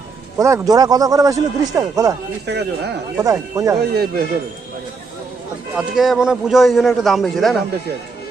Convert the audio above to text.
কোথায় জোড়া কত করে বেশি? 30 টাকা। কোথায়? 30 টাকা জোড়া। হ্যাঁ। কোথায়, কোন জায়গায়? ওই ভেতরে। আজকে মনে হয় পুজো, এই জন্য একটু দাম বেশি, তাই না? দাম বেশি আছে।